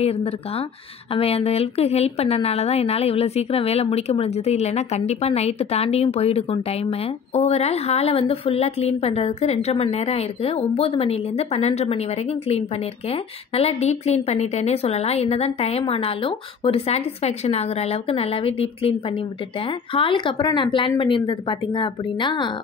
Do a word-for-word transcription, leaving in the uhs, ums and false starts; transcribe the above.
இருந்திருக்கான். அவன் அந்த ஹெல்ப்க்கு ஹெல்ப் பண்ணனால தான் என்னால் இவ்வளோ சீக்கிரம் வேலை முடிக்க முடிஞ்சது. இல்லைன்னா கண்டிப்பாக நைட்டு தாண்டியும் போயிடுக்கும் டைமு. ஓவரால் ஹாலை வந்து ஃபுல்லாக க்ளீன் பண்ணுறதுக்கு ரெண்டரை மணி நேரம் ஆயிருக்கு. ஒம்பது மணிலேருந்து பன்னெண்டரை மணி வரைக்கும் க்ளீன் பண்ணியிருக்கேன். நல்லா டீப் க்ளீன் பண்ணிட்டேனே சொல்லலாம். என்ன தான் டைம் ஆனாலும் ஒரு சாட்டிஸ்ஃபேக்ஷன் ஆகுற அளவுக்கு நல்லாவே டீப் க்ளீன் பண்ணி விட்டுட்டேன். ஹாலுக்கு அப்புறம் நான் பிளான் பண்ணியிருந்தது பார்த்திங்க அப்படின்னா